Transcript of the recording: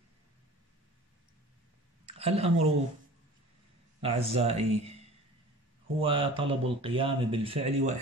الأمر أعزائي هو طلب القيام بالفعل.